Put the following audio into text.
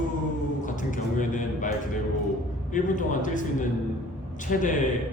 같은 경우에는 말 그대로 1분 동안 뛸 수 있는 최대